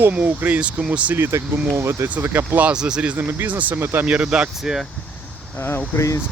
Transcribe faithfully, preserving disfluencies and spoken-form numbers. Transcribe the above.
Українському селі, так би мовити. Це така плаза з різними бізнесами. Там є редакція е, українська.